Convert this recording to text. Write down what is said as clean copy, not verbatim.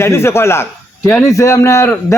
নিছে কয় লাখ? টিয়া নিছে আপনার।